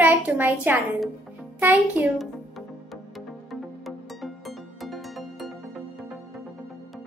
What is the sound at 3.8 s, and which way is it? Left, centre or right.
Music, centre.